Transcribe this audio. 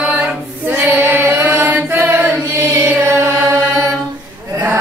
Se întâlniră.